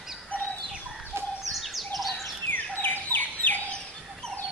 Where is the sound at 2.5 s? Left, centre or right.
Left.